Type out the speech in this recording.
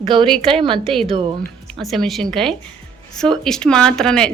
ಗೌರಿಕಾಯಿ ಮತ್ತು ಇದು ಹಸಿಮೆಣ್ಸಿನ್ಕಾಯಿ. ಸೊ ಇಷ್ಟು ಮಾತ್ರನೇ.